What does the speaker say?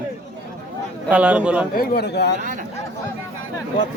Colour বলা।